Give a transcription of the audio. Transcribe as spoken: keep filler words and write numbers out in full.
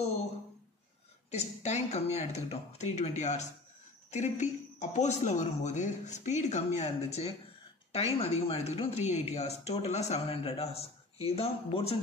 டிஸ் time கம்மியாக எடுத்துக்கிட்டோம், three twenty hours. திருப்பி அப்போஸில் வரும்போது ஸ்பீடு கம்மியாக இருந்துச்சு, டைம் அதிகமாக எடுத்துக்கிட்டோம், three eighty hours. டோட்டலாக seven hundred hours. இதுதான் போட்சன்.